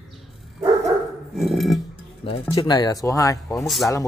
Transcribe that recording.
Đấy, chiếc này là số 2 có mức giá là.